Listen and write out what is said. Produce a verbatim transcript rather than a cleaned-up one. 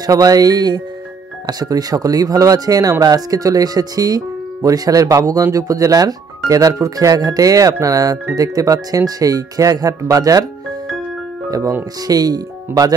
সবাই আশা করি সকলেই ভালো আছেন। আমরা আজকে চলে এসেছি বরিশালের বাবুগঞ্জ উপজেলার কেদারপুর খেয়াঘাটে। আপনারা দেখতে পাচ্ছেন সেই খেয়াঘাট বাজার এবং সেই বাজার।